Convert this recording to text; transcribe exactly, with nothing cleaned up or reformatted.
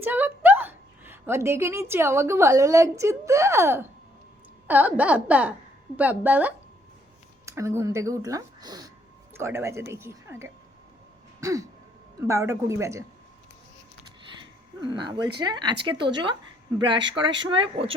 চালাক তো, আবার দেখে নিচ্ছে আমাকে ভালো লাগছে তো। আ বাবা বাবা, আমি ঘুম থেকে উঠলাম, কটা বাজে দেখি আগে, বারোটা কুড়ি বাজে। মা বলছে আজকে তোজো ব্রাশ করার সময় প্রচুর।